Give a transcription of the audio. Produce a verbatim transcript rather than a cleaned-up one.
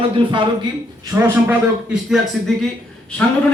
উদ্দিন ফারুকী, সহ সম্পাদক ইশতিয়াক সিদ্দিকী, সাংগঠনিক।